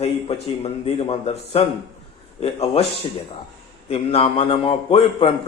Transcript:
થઈ પછી મંદિરમાં દર્શન એ અવશ્ય જતા. તેમના મનમાં કોઈ પણ